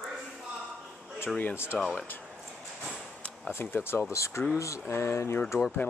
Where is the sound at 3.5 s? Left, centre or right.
Left.